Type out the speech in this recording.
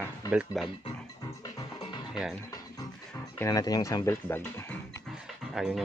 Belt bag. Ayan. Tingnan natin yung isang belt bag. Ayun.